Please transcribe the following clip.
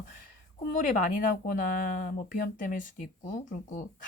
콧물이 많이 나거나 뭐 비염 때문일 수도 있고, 그리고.